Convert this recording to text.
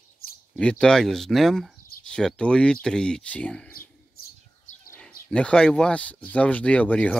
Вітаю з Днем Святої Трійці. Нехай вас завжди оберігає.